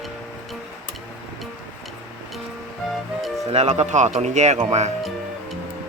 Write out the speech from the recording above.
เสร็จแล้วเราก็ถอดตรงนี้แยกออกมา